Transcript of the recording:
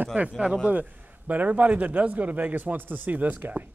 I don't believe it. But everybody that does go to Vegas wants to see this guy.